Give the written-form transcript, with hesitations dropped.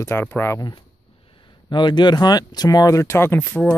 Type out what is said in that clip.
without a problem. Another good hunt. Tomorrow they're talking for